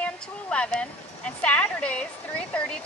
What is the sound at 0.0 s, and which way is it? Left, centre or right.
Speech, left.